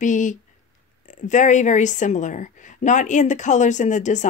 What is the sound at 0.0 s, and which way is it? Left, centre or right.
A woman's voice, left.